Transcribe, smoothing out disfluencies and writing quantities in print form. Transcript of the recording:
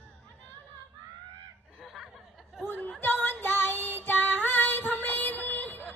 คุณโจรใหญ่จะให้ทมิน